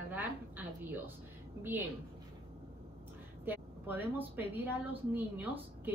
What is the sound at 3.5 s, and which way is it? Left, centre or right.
A woman's voice, centre.